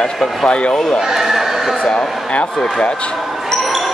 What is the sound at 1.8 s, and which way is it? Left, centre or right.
Speech, left.